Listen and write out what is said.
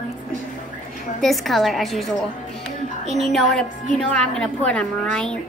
This color as usual. And you know what I'm gonna put them, right?